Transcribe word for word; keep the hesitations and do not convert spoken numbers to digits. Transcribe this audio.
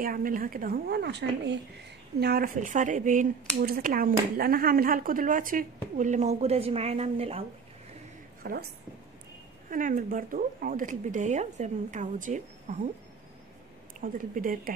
اعملها كده أهون عشان إيه نعرف الفرق بين غرزة العمود اللي أنا هعملها لكم دلوقتي واللي موجودة دي معانا من الأول. خلاص هنعمل برضو عقدة البداية زي ما متعودين اهو، عقدة البداية بتاعتنا.